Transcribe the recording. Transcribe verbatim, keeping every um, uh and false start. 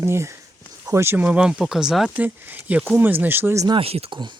Хочемо вам показати, яку ми знайшли знахідку.